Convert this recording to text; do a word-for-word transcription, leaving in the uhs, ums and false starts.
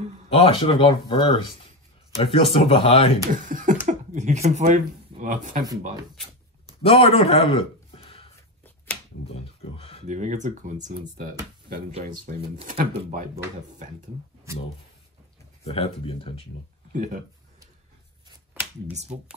Oh, I should have gone first. I feel so behind. You can play uh, Phantom Bite. No, I don't have it. I'm done. Go. Do you think it's a coincidence that Phantom Dragon's Flame and Phantom Bite both have Phantom? No. That had to be intentional. Yeah. Bespoke.